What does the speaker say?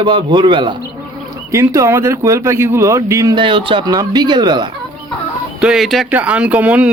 বা ভোরবেলা, কিন্তু আমাদের কোয়েল পাখিগুলো ডিম দেয় হচ্ছে আপনার বিকেলবেলা। তো এটা একটা আনকমন।